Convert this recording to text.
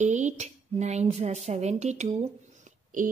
8 nines are 72,